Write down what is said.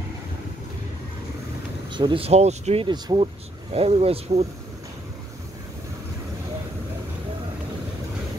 So this whole street is food. Everywhere is food.